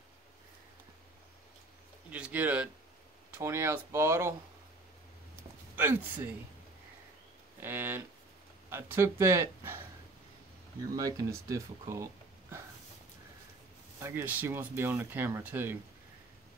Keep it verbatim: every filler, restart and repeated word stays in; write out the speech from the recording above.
You just get a twenty ounce bottle, Bootsy, and I took that. You're making this difficult. I guess she wants to be on the camera too.